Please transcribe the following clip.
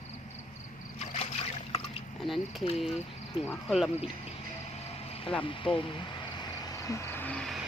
อันนั้นคือหัวโคลัมบิ กระหล่ำปม